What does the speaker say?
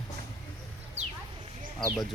આ બાજુ.